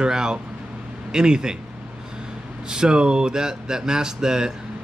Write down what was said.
Out anything. So that mask that